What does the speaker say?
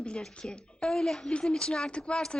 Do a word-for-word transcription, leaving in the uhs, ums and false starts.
Bilir ki. Öyle, bizim için artık varsa.